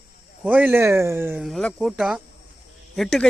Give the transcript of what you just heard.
கோயில் நல்ல கூட்டம். 8 கை.